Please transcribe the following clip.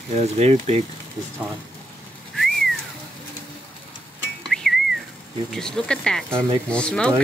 Yeah, it's very big this time. Just look at that. I make more smoke.